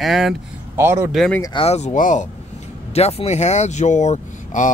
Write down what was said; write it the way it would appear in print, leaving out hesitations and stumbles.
And auto dimming as well. Definitely has your